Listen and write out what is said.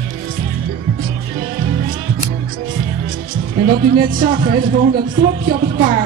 En wat u net zag, hè, gewoon dat klopje op het paard.